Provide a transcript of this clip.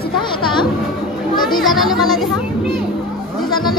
यता आऊ। ल दुईजनाले मलाई देखाऊ, दुईजनाले।